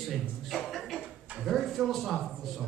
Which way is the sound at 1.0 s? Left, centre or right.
Right.